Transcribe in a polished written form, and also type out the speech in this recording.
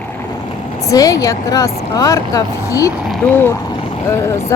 Це якраз арка, вхід до